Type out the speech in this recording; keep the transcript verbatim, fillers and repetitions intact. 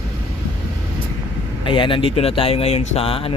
Ayan, nandito na tayo ngayon sa ano.